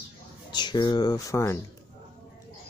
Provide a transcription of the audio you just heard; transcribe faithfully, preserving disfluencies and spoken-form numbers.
Through fun.